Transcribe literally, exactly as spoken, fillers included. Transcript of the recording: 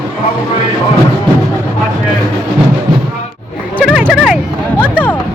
ছোট ভাই, ছোট ভাই, ও তো।